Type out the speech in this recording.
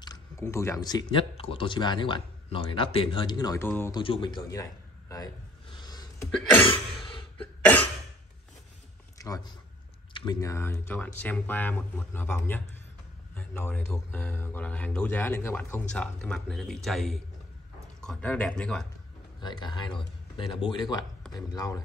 Cũng thuộc dạng xịn nhất của Toshiba nhé các bạn. Nồi đắt tiền hơn những cái nồi tô chuông bình thường như này. Đấy. Rồi mình cho bạn xem qua một vòng nhé. Đấy, nồi này thuộc gọi là hàng đấu giá nên các bạn không sợ cái mặt này nó bị chày, còn rất là đẹp nhé các bạn. Đấy, cả hai nồi. Đây là bụi đấy các bạn. Đây mình lau này.